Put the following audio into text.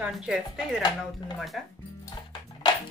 On చేస్తే ఇది run అవుతుంది అన్నమాట.